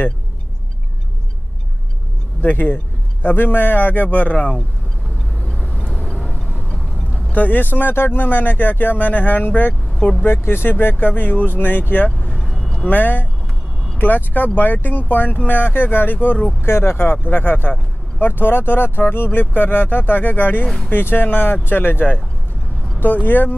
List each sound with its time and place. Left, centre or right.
2.4 s speech: left
5.8 s vehicle: left
7.3 s speech: left
10.2 s speech: left
12.4 s vehicle: centre
12.8 s speech: left
16.6 s speech: left
20.6 s speech: centre
20.9 s speech: left
23.0 s speech: left